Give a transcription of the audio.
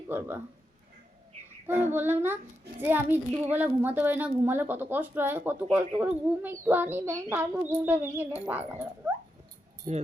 করবা? তো আমি বললাম না যে আমি দুপুরবেলা ঘুমাতে পারি না, ঘুমালে কত কষ্ট হয়, কত কষ্ট করে ঘুম একটু আনি ব্যাং, তারপর ঘুমটা ভেঙে দেয়, ভালো লাগে না।